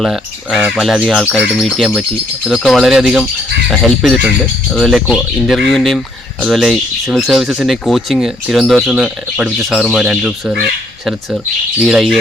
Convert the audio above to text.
പലധികം ആൾക്കാരോട് മീറ്റ് ചെയ്യാൻ പറ്റി. അപ്പോൾ ഇതൊക്കെ വളരെയധികം ഹെൽപ്പ് ചെയ്തിട്ടുണ്ട്. അതുപോലെ ഇന്റർവ്യൂവിന്റെയും അതുപോലെ സിവിൽ സർവീസസിന്റെ കോച്ചിങ് തിരുവനന്തപുരത്ത് നിന്ന് പഠിപ്പിച്ച സാറുമാർ, Anuroop sir, Sarath sir, lead.